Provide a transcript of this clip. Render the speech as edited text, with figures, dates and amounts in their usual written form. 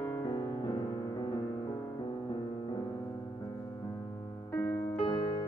(no speech)